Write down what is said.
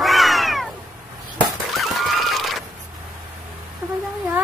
Okay lang yan.